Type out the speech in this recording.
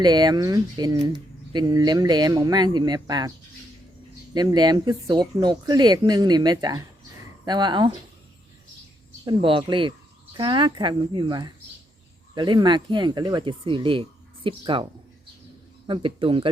แหลมเป็นแหลมแหลมๆออกมาสิแม่ปาก แหลมแหลมๆคือศพนกคือเลขหนึ่งนี่แม่จ้ะ แต่ว่าเอ้า เพิ่นบอกเลขคักคักแม่พิมพ์ว่า ก็เลยมาแข้งก็เลยว่าจะซื้อเลข19มันไปตรงกับ